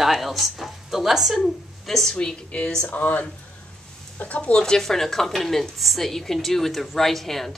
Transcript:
Styles. The lesson this week is on a couple of different accompaniments that you can do with the right hand.